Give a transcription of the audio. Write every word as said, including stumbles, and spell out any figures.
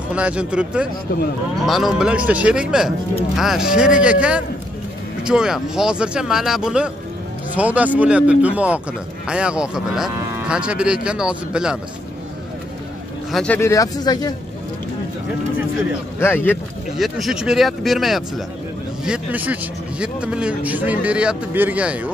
Xunajin turibdi. Mana bilan uchta sherikmi? Ha, sherik ekan. Uchovi ham. Hozircha mana buni savdosi bo'lyapti, dumi oqini, oyoq oqi bilan. Qancha berayotganini hozir bilamiz. Qancha beryapsiz aka? yetmish uch beryapti. Ha, yetmish uch beryapti, bermayapsizlar. yetmish uch, yetti million uch yuz ming beryapti, bergan yo'q.